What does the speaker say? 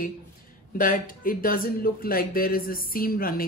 That it doesn't look like there is a seam running.